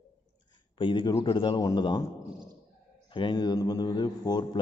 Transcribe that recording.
இப்போ இதுக்கு ரூட் எடுத்தாலும் ஒன்று தான். அகைன் இது வந்து 4.